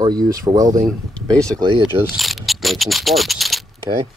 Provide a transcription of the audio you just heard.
Are used for welding. Basically, it just makes some sparks, okay?